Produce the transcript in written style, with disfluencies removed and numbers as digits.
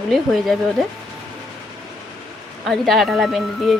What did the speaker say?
হয়ে যাবে ওদের। আর ডালা টালা বেঁধে দিয়ে।